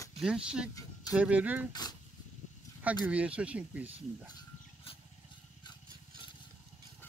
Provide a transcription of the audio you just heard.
밀식 재배를 하기 위해서 심고 있습니다.